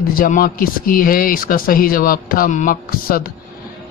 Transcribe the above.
जमा किसकी है? इसका सही जवाब था मकसद।